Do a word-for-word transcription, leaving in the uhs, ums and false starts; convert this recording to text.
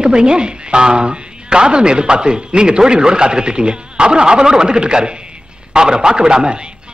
போறீங்க? காதலனை எதிர்பார்த்து நீங்க தோழிகளோட காத்துக்கிட்டு இருக்கீங்க. அவரும் ஆவலோட வந்துகிட்டு இருக்காரு. அவரை பார்க்க விடாம.